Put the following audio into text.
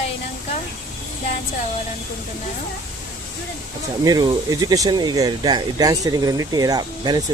అయినాక డ్యాన్స్ అవ్వాలనుకుంటున్నాను. అచ్చా, మీరు ఎడ్యుకేషన్ ఇక డ్యాన్స్ ట్రైనింగ్ రెండింటిని ఎలా బ్యాలెన్స్?